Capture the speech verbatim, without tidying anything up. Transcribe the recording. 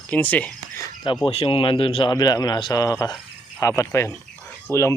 fifteen. Tapos yung nandun sa kabila, nasa apat pa yun. Kulang.